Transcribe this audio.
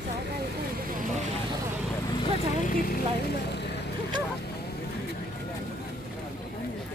ภาษาอังกฤษไหลเลย